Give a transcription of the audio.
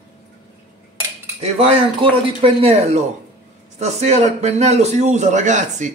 E vai ancora di pennello. Stasera il pennello si usa, ragazzi.